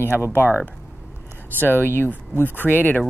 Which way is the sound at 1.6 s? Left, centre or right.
Left.